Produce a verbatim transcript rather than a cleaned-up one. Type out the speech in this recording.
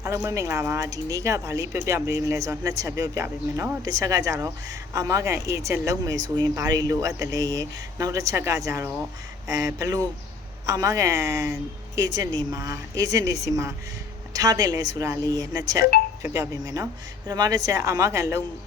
အားလုံးပဲမင်္ဂလာပါ။ဒီနေ့ကဘာလေးပြောပြပေးမလဲဆိုတော့နှစ်ချက်ပြောပြပေးမယ်နော်တစ်ချက်ကကြတော့အာမခံ agent လုပ်မယ်ဆိုရင်ဘာတွေလိုအပ်တယ်လဲရယ်နောက်တစ်ချက်ကကြတော့အဲဘလို့အာမခံ agent တွေမှာ agent တွေဆီမှာထားသင့်လဲဆိုတာလေးရယ်နှစ်ချက်ပြောပြပေးမယ်နော်ပထမတစ်ချက်အာမခံလုပ်။